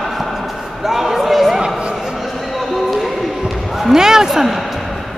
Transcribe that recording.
Ne, Aleksandra.